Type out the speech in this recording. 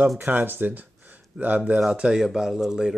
Some constant that I'll tell you about a little later.